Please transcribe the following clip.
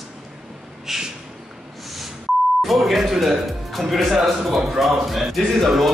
Before we get to the computer setup, let's talk about grounds, man. This is a